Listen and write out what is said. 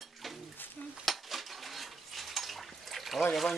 Abanya.